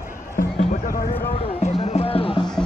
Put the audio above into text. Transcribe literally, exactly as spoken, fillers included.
బుద్ధ గౌడు వంద రూపాయలు.